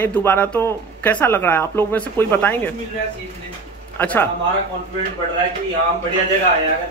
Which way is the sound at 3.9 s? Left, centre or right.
Centre.